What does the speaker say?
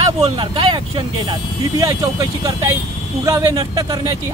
काय बोलणार, काय ॲक्शन घेणार? सीबीआय चौकशी करताय, पुरावे नष्ट करण्याची.